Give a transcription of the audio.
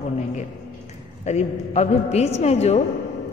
बुनेंगे। और अभी बीच में जो।